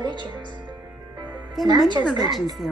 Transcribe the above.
Religions. There are many religions there.